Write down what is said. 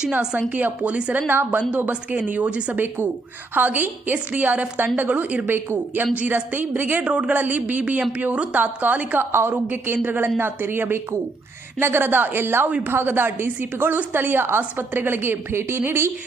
ಹೆಚ್ಚಿನ ಸಂಖ್ಯೆಯ ಪೊಲೀಸರನ್ನ ಬಂದೋಬಸ್ತ್ಗೆ ನಿಯೋಜಿಸಬೇಕು. ಹಾಗೆ ಎಸ್ಡಿಆರ್ಎಫ್ ತಂಡಗಳು ಇರಬೇಕು. ಎಂಜಿ ರಸ್ತೆ, ಬ್ರಿಗೇಡ್ ರೋಡ್ಗಳಲ್ಲಿ ಬಿಬಿಎಂಪಿಯವರು ತಾತ್ಕಾಲಿಕ ಆರೋಗ್ಯ ಕೇಂದ್ರಗಳನ್ನು ತೆರೆಯಬೇಕು. ನಗರದ ಎಲ್ಲಾ ವಿಭಾಗದ ಡಿಸಿಪಿಗಳು ಸ್ಥಳೀಯ ಆಸ್ಪತ್ರೆಗಳಿಗೆ ಭೇಟಿ ನೀಡಿ.